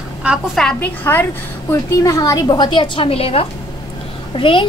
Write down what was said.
आपको फैब्रिक हर कुर्ती में हमारी बहुत ही अच्छा मिलेगा। रेंज।